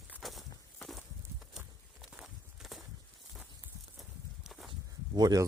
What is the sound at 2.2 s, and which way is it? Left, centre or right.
Walk, centre.